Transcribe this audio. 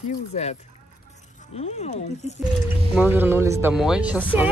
Feel that. Мы вернулись домой. Сейчас.